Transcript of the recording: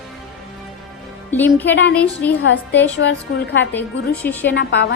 લીમખેડાની Shri Hasteshwar school ખાતે ગુરુ શિષ્યના પાવન.